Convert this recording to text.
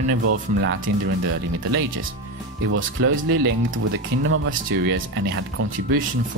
Evolved from Latin during the early Middle Ages. It was closely linked with the Kingdom of Asturias and it had contribution for